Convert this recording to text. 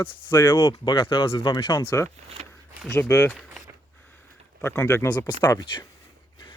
Zajęło bagatela ze 2 miesiące, żeby taką diagnozę postawić.